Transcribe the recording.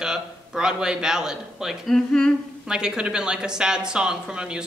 A Broadway ballad. Like, like it could have been like a sad song from a musical.